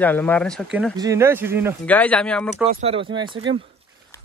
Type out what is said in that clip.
हामीले मार्नै सकेन। छिटो हिँड, छिटो हिँड। गाइज, हामी हाम्रो क्रस फायर भएपछि आइसक्यौँ।